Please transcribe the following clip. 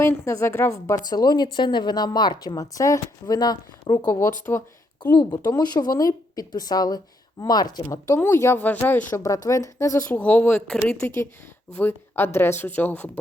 Не заграв в Барселоні, це не вина Мартіма, це вина руководства клубу, тому що вони підписали Мартіма. Тому я вважаю, що Братвейт не заслуговує критики в адресу цього футболіста.